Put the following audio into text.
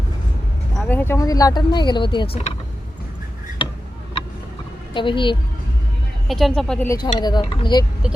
अगं, ह्याच्यामध्ये लाटण नाही गेलं होतं ह्याचं. त्या ही ह्याच्यावर चपाती लई छान होत्या, म्हणजे त्याच्या.